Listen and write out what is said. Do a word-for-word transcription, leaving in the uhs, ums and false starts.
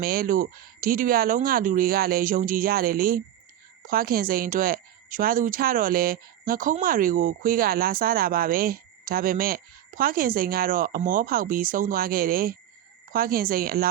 မယ်လို့ဒီတရွာလုံးကလူတွေကလည်းယုံကြည်ကြတယ်လေ။ဖွားခင်စိန်အတွက်ရွာသူချတော့လဲငခုံးမတွေကိုခွေးကလာစားတာပါပဲ။ဒါပေမဲ့ဖွားခင်စိန်ကတော့အမောဖောက်ပြီးဆုံးသွားခဲ့တယ်။ဖွားခင်စိန်အလော